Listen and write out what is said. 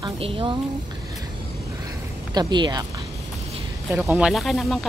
Ang iyong kabiyak. Pero kung wala ka namang